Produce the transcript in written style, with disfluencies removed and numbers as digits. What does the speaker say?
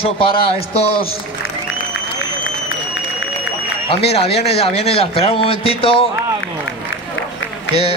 Para estos. Ah, mira, viene ya, viene ya. Esperad un momentito. Que